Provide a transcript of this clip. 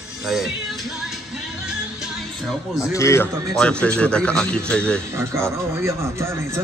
Aí. É o museu. Aqui, ó. Olha pra vocês verem, aqui pra vocês verem. A Carol aí, a Natália, então.